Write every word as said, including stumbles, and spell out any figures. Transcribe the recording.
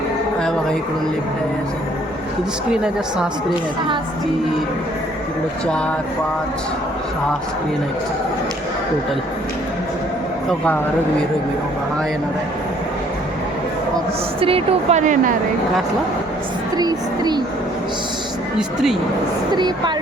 काय बघा, इकडून लिफ्ट आहे असं. किती स्क्रीन आहे त्या? सहा स्क्रीन आहेत. सहा. तीन, तिकडे चार, पाच, सहा स्क्रीन आहेत टोटल. हो का? रघुवीर, रघुवीर, हो का? हा येणार आहे. स्त्री टू पण येणार आहे. काय असला? स्त्री, स्त्री. स्त्री. स्त्री पार्ट.